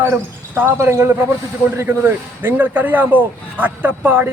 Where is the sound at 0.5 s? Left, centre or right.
Right.